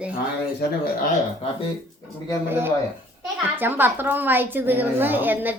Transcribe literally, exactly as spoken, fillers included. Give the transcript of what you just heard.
ആ ശരി, ആയോ? കാപ്പി കുടിക്കാൻ വല്ലതും ആയോ? അച്ഛൻ പത്രവും വായിച്ചു തീർന്ന് എന്നിട്ട്.